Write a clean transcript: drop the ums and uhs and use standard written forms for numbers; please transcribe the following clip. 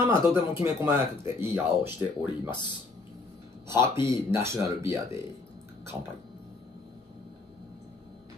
まあ、とてもきめ細やかくていい泡をしております。Happy National Beer Day。乾杯。